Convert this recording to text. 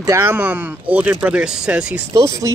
Damn, older brother says he's still sleeping.